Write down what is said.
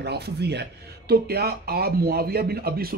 राफ़ज़ी है। तो क्या आप मुआविया बिन अबी।